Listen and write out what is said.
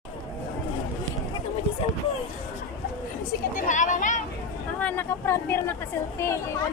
Ito mo di cellphone. Sikat di maara na. Ah, naka-front pero naka-selfie.